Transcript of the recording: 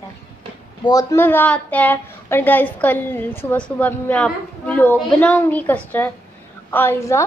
बहुत मज़ा आता है। और गाइस कल सुबह सुबह भी मैं आप लोग बनाऊंगी कस्टर्ड। आइज़ा।